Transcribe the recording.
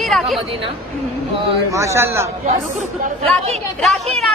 राखी. Medina और माशाल्लाह. राखी, राखी.